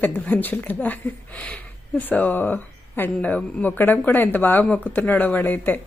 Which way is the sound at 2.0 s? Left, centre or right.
Left.